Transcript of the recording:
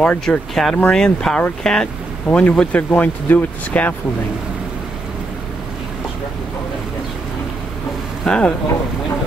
Larger catamaran, PowerCat. I wonder what they're going to do with the scaffolding.